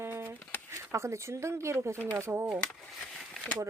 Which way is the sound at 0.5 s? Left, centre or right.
Left.